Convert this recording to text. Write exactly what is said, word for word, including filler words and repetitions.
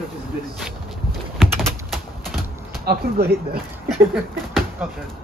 I could have got hit there. Okay.